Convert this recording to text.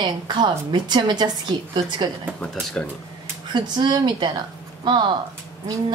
んかめちゃめちゃ好き、どっちかじゃない？まあ確かに。普通みたいな。まあみんな。